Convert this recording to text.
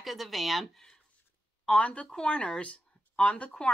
Of the van, on the corners